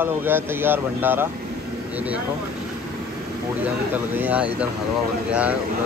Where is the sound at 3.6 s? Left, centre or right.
Centre.